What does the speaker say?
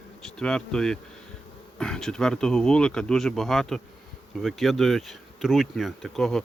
Четвертого вулика дуже багато викидають трутня такого.